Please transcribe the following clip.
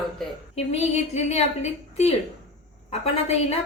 ही मी घेतलेली आपली तीळ. आपण आता हिला.